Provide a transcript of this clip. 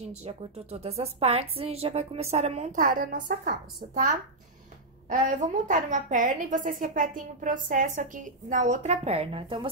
A gente já cortou todas as partes, a gente já vai começar a montar a nossa calça, tá? Eu vou montar uma perna e vocês repetem o processo aqui na outra perna. Então,